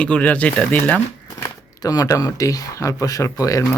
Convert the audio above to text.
গুঁড়া যেটা দিলাম, তো মোটামুটি অল্প স্বল্প এর।